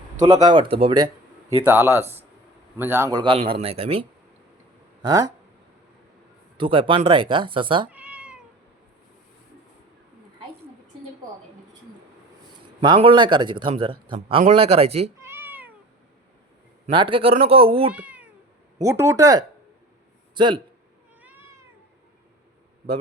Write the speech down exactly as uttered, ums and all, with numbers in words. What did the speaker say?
तुला काय वाटतं बबड्या, इथं आलास म्हणजे आंघोळ घालणार नाही का मी? हा, तू काय पांढरा आहे का ससा? मग आंघोळ नाही करायची का? थांब जरा, थांब. आंघोळ नाही करायची? नाटकं करू नको. उठ उठ उठ, चल.